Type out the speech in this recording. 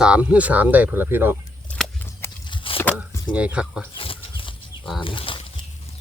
3 หรือ 3 ได้พุ่นละพี่น้อง ปลาใหญ่คักวะ ปลาเนี่ย